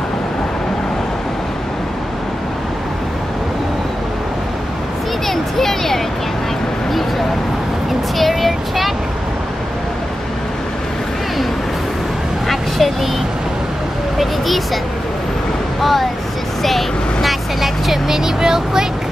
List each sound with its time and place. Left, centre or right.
5.3 s a sound: centre
12.4 s vehicle: centre
14.1 s vehicle: centre
15.8 s a sound: centre
16.6 s vehicle: centre
18.0 s vehicle: centre